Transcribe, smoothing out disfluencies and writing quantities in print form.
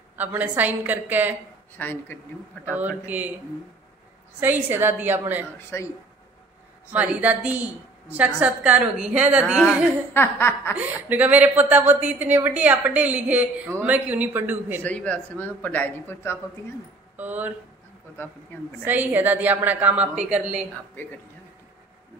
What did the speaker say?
अपने साइन करके। साइन कर दूँ फटाफट। और के। सही सै दादी अपने। हाँ, सही। म्हारी दादी साक्षात्कार होगी है दादी। हाँ। न्यू कहा, मेरे पोता पोती इतने बढ़िया पढ़े लिखे, मैं क्यों नहीं पढ़ूं फिर? सही बात है, मैं पढ़ाई दी पोता पोतियां ने। और पोता पोतियां ने पढ़ाई। सही है दादी, अपना काम आपे कर ले। आपे कर लिया बेटी।